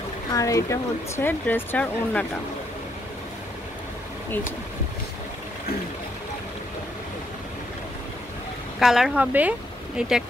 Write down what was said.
আর এটা হচ্ছে ড্রেসটার ওড়নাটা, এই যে কালার হবে এটা।